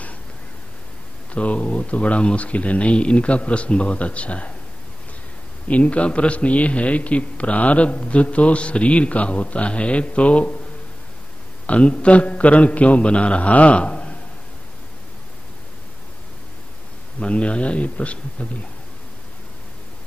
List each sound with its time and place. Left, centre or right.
1.3 s a man's voice: left
5.7 s a man's voice: left
11.6 s a man's voice: left
17.2 s a man's voice: left